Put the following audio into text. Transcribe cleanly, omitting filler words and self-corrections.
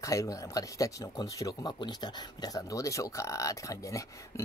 変えるなら、また日立のこの白熊子にしたら、皆さんどうでしょうかって感じでね。